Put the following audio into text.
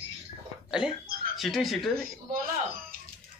અલે situ situ. બોલો.